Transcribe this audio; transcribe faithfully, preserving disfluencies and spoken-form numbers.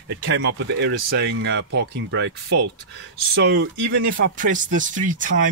It came up with the error saying uh, parking brake fault. So even if I press this three times,